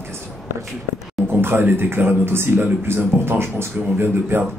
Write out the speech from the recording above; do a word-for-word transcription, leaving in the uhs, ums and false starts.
Question. Merci. Mon contrat, il était clair et net aussi. Là, le plus important, je pense qu'on vient de perdre.